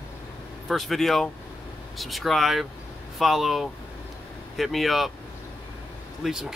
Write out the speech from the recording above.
First video, subscribe, follow, hit me up, leave some